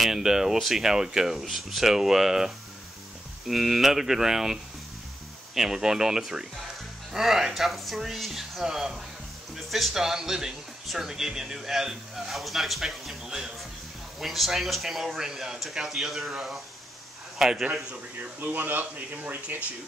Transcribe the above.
And we'll see how it goes. So another good round, and we're going on to 3. All right, top of 3. Mephiston living certainly gave me a new added. I was not expecting him to live. Winged Sanguis came over and took out the other Hydras over here. Blew one up, made him where he can't shoot.